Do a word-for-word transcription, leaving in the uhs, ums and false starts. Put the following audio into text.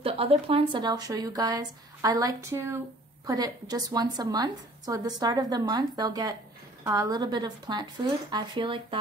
The other plants that I'll show you guys, I like to put it just once a month. So at the start of the month, they'll get a little bit of plant food. I feel like that.